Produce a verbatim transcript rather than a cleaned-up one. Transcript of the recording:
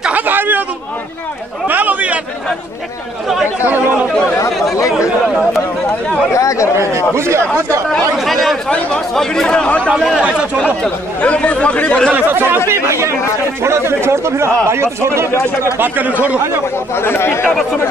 कहाँ भाग रहे हो तुम? कमाल हो गई यार। क्या कर रहे हैं? घुस गया, घुस गया। छोड़ो, छोड़ दो फिर भाई, तो छोड़ दो, बात करने छोड़ दो।